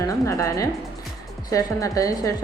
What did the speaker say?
വേണം നടാൻ. ശേഷം നട്ടതിന് ശേഷം.